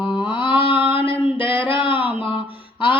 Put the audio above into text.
Ananda Rama.